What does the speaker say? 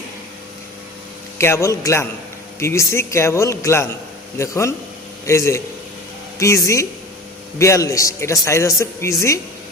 Cable gland, PVC cable gland. দেখুন এই যে PG 42, এটা সাইজ আছে PG।